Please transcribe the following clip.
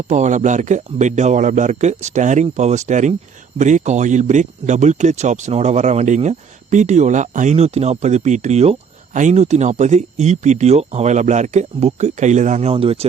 அவைலபிளாக இருக்குது, பெட் அவைலபிளாக இருக்குது. Steering power steering, brake oil brake, double clutch ஆப்ஷனோட வர வண்டிங்க. பிடிஓவில் 540 பிடிஓ, 540 இபிடிஓ அவைலபிளாக இருக்குது. புக்கு கையில் தாங்க வந்து வச்சு.